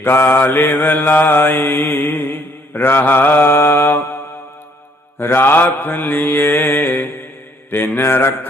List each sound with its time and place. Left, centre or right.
0.0 s mantra: left